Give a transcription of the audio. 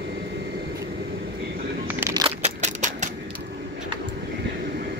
Il treno servizio ferroviario metropolitano, linea 2.